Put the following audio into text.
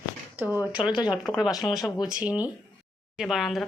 তো চলো তো ঝটপট করে বাসনগুলো সব গুছিয়ে নিই। যে বারান্দার।